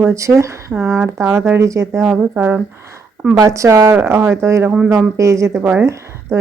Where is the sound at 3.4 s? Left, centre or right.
Right.